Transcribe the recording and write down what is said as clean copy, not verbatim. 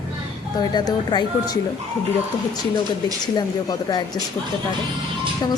তো এটাতেও ট্রাই করছিল, খুব বিরক্ত হচ্ছিল, ওকে দেখছিলাম যে ও কতটা অ্যাডজাস্ট করতে পারে। সমস্ত।